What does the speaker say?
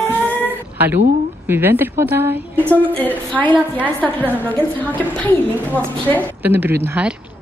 Hallo, vi venter på deg. Litt sånn feil at jeg starter denne vloggen, for jeg har ikke peiling på hva som skjer. Denne bruden her.